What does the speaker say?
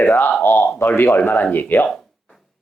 넓이가 얼마란 얘기예요?